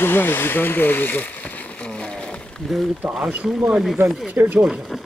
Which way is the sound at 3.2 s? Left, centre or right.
Centre.